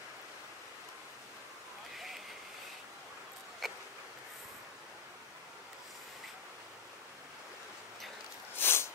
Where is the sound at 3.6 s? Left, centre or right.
Centre.